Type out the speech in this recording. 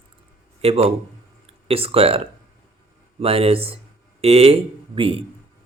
এবং square minus A B.